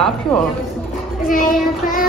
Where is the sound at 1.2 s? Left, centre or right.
Left.